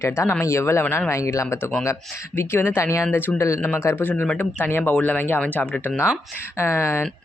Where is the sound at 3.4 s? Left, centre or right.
Left.